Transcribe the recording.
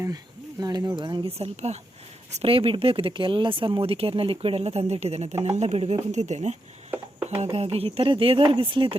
ನಾಳೆ ನೋಡುವ. ನನಗೆ ಸ್ವಲ್ಪ ಸ್ಪ್ರೇ ಬಿಡಬೇಕು ಇದಕ್ಕೆ. ಎಲ್ಲ ಸಹ ಮೋದಿಕೇರ್ನ ಲಿಕ್ವಿಡ್ ಎಲ್ಲ ತಂದಿಟ್ಟಿದ್ದೇನೆ, ಅದನ್ನೆಲ್ಲ ಬಿಡಬೇಕು ಅಂತಿದ್ದೇನೆ. ಹಾಗಾಗಿ ಈ ಥರದ್ದು ಏದಾದ್ರು ಬಿಸಿಲಿದ್ರೆ.